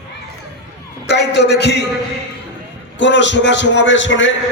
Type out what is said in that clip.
তাই তো দেখি কোন সভা সমাবেশ হলে।